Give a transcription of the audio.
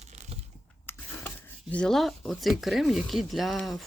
Взяла оцей крем, який для